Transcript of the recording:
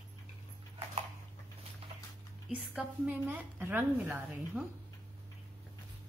इस कप में मैं रंग मिला रही हूँ।